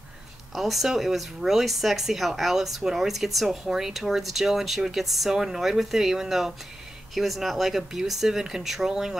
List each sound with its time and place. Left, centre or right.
0.6 s speech: centre